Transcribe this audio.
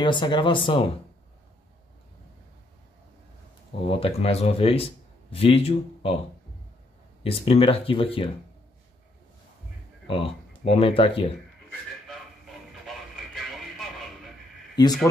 Essa gravação. Vou voltar aqui mais uma vez. Vídeo, ó. Esse primeiro arquivo aqui, ó. Ó, vou aumentar aqui, ó. Isso quando